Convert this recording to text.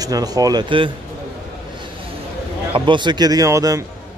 Mashinani holati. Abbos aka degan odam.